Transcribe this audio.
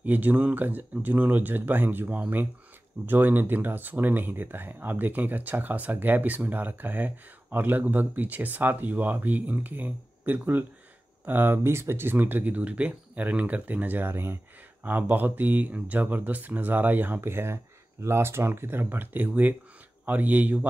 ये जुनून और जज्बा है इन युवाओं में जो इन्हें दिन रात सोने नहीं देता है। आप देखें एक अच्छा खासा गैप इसमें डाल रखा है और लगभग पीछे 7 युवा भी इनके बिल्कुल 20-25 मीटर की दूरी पे रनिंग करते नजर आ रहे हैं। बहुत ही ज़बरदस्त नज़ारा यहाँ पे है लास्ट राउंड की तरफ बढ़ते हुए। और ये युवा।